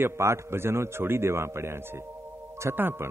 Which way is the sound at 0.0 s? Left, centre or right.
Right.